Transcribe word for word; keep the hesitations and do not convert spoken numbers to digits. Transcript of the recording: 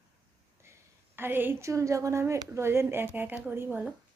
আর এই চুল যখন আমি রোজে একা একা করি বলো।